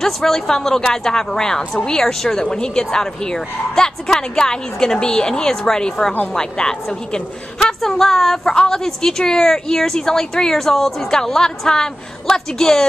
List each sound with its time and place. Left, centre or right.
0.0 s a woman's voice: centre
7.6 s a woman's voice: centre